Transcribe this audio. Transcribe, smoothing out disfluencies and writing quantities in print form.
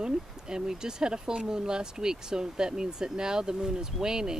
And we just had a full moon last week, so that means that now the moon is waning.